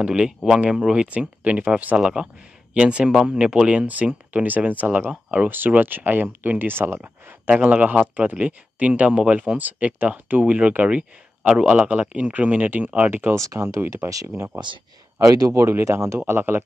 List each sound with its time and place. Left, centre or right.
0.0 s speech: centre
3.8 s speech: right
5.5 s speech: right
6.8 s speech: right
7.4 s speech: centre
9.6 s speech: right
13.4 s speech: right
14.0 s speech: right
15.1 s speech: right
15.8 s speech: right
16.3 s speech: right